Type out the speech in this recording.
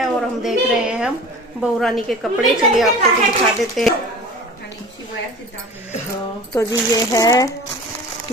और हम देख रहे हैं हम बहुरानी के कपड़े। चलिए आपको भी दिखा देते हैं। तो जी ये है।